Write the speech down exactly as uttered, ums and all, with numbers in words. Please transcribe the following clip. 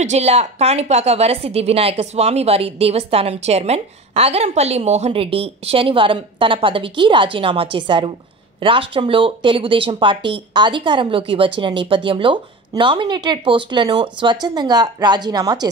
జిల్లా కాణిపాక వరసిద్ధి వినాయక స్వామివారి దేవస్థానం చైర్మన్ అగరంపల్లి మోహన్ రెడ్డి శనివారం తన పదవికి రాజీనామా చేశారు. రాష్ట్రంలో తెలుగుదేశం పార్టీ అధికారంలోకి వచ్చిన నేపథ్యంలో నామినేటెడ్ పోస్టులను స్వచ్ఛందంగా రాజీనామా చేశారు.